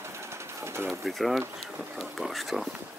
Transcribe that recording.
L'arbitraggio, a posto.